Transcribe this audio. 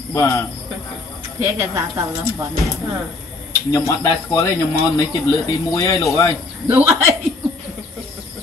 បាទ ភេគេសាទៅដល់បង ខ្ញុំអត់ដែលស្គាល់ទេខ្ញុំមកនេះជិតលើកទី1ហើយលោកអើយ លោកអើយ។